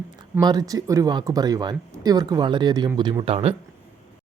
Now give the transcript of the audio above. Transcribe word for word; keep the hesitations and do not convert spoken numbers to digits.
മറിച്ച് ഒരു വാക്കു പറയുവാൻ ഇവർക്ക് വളരെയധികം ബുദ്ധിമുട്ടാണ്.